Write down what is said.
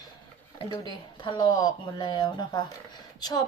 ดูดิถลอกหมดแล้วนะคะ ชอบ